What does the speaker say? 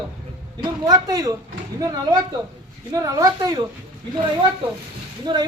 235, 240, 245, 250, 250.